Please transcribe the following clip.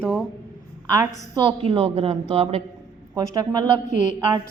તો 800 કિલોગ્રામ. તો આપણે કોષ્ટકમાં લખીએ.